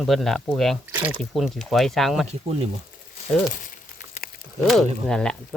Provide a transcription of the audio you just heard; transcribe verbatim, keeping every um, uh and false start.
เบิดละผู้แหวงทั้งขี้ฝุ่นขี้ฝอยสร้างมัน ขี้ฝุ่นนี่บ่ เออ เออนั่นแหละ